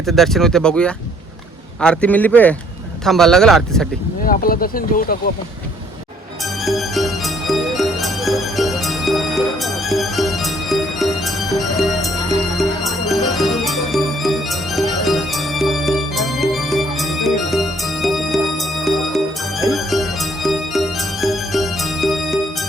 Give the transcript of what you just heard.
दर्शन होते, बघूया. आरती मिळली पे थांबायला लागेल आरतीसाठी. नाही, आपला दर्शन घेऊ टाकू आपण.